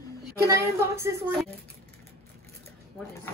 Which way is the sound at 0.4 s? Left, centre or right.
Centre.